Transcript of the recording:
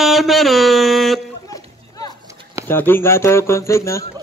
Minute. Sabinga to Consigna.